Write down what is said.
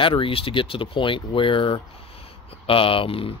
Batteries to get to the point where